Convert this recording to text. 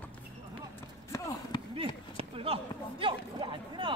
준비. 빨리 가. 뛰어. 안 뛰나?